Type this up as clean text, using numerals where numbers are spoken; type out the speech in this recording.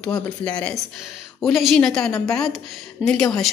طوابل في العراس. والعجينه تاعنا من بعد نلقاوها.